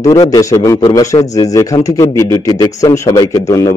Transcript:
দূরে দেশ এবং প্রবাসে যে যেখান থেকে ভিডিওটি দেখছেন সবাইকে ধন্যবাদ।